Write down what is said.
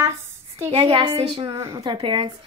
Gas station. Yeah, gas station with our parents.